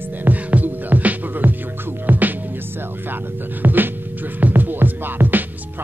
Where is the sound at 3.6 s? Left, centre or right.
Right.